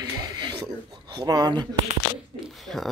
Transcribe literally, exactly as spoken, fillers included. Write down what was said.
Hold on.